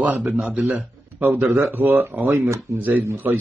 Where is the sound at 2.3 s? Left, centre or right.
Right.